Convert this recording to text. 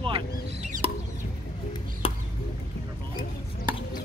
One.